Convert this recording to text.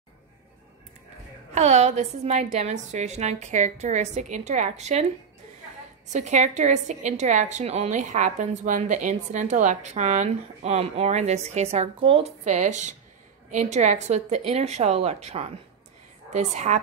Hello, this is my demonstration on characteristic interaction. So characteristic interaction only happens when the incident electron, or in this case our goldfish, interacts with the inner shell electron. This happens.